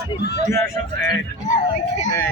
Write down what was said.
তুমি আসো। এই।